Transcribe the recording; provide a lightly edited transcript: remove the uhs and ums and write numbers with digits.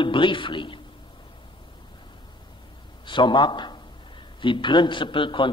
Briefly sum up the principal.